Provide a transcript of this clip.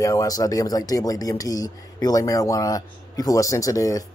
DMT, like DMT, people like marijuana, people who are sensitive.